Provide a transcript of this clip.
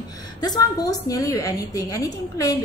This one goes nearly with anything, anything plain.